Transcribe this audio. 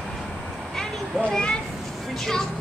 Any No, we chased.